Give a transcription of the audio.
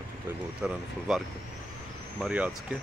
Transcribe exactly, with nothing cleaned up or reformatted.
Tutaj był teren folwarku Mariackie.